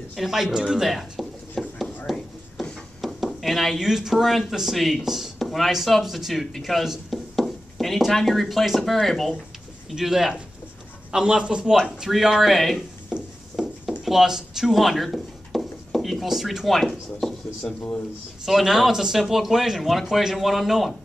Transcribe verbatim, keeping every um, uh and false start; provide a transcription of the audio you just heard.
And if I do that, and I use parentheses when I substitute, because anytime you replace a variable, you do that. I'm left with what? three R A plus two hundred equals three twenty. So it's just as simple as. So now it's a simple equation, one equation, one unknown.